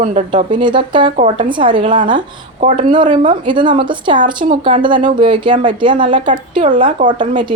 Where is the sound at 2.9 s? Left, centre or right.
Centre.